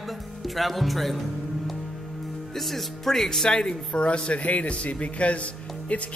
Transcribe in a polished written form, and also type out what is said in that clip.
Travel trailer. This is pretty exciting for us at Haydocy because it's